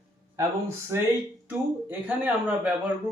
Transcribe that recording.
এবং said to এখানে আমরা ব্যবহার করব।